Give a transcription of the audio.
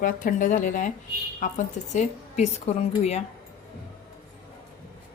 थंड झालेला आहे, आपण त्याचे पीस करून घेऊया.